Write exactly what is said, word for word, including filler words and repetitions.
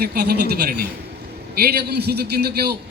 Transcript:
কথা বলতে পারেনি। এইরকম সুযোগ কিন্তু কেউ।